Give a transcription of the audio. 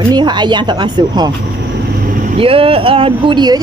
Ni hok ayam tok masuk. Ha. Dio gu dio.